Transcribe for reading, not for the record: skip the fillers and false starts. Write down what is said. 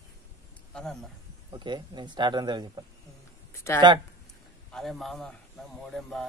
అన్న. ఓకే, నేను స్టార్ట్ అని చెప్పాను. స్టార్ట్. అరే మామ, నాకు మూడేం బాగా.